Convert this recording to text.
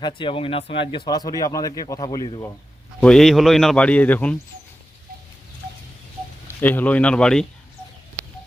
দেখাচ্ছি এবং এনার সঙ্গে আজকে সরাসরি আপনাদেরকে কথা বলিয়ে দেবো। তো এই হলো এনার বাড়ি, এই দেখুন, এই হলো এনার বাড়ি।